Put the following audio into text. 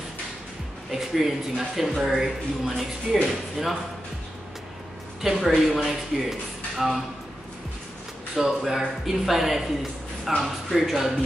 Experiencing a temporary human experience, you know? Temporary human experience. So we are infinitely spiritual.